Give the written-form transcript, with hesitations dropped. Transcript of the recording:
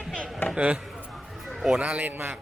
เออ โอ้น่าเล่นมาก